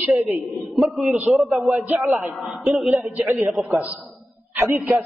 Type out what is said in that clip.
Sheegay markuu yidhi suuraddan waa jeclahay inuu Ilaahay jecel yahay qofkaas. Xadiidkaas.